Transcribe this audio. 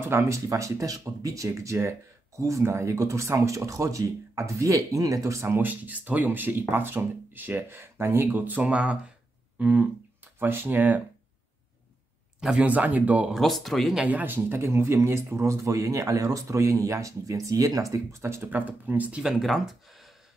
Tu na myśli właśnie też odbicie, gdzie główna jego tożsamość odchodzi, a dwie inne tożsamości stoją się i patrzą się na niego, co ma właśnie nawiązanie do rozstrojenia jaźni. Tak jak mówiłem, nie jest tu rozdwojenie, ale rozstrojenie jaźni, więc jedna z tych postaci to prawdopodobnie Steven Grant.